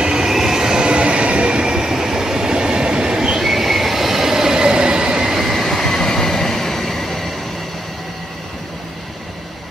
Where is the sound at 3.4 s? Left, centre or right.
Centre; by 5.3 s right.